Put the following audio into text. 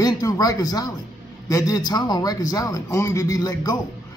Been through Rikers Island, that did time on Rikers Island only to be let go.